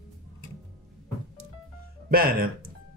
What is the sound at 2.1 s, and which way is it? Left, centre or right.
Speech, right.